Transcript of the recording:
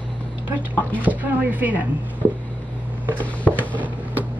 You have to put all your feet in.